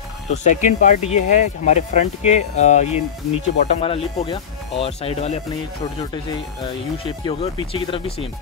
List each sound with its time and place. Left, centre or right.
0.3 s speech: centre
7.1 s speech: centre